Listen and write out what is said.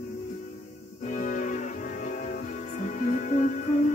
Sa